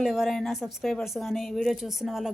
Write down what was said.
ఎవరైనా సబ్స్క్రైబర్స్ కానీ వీడియో చూస్తున్న వాళ్ళకి.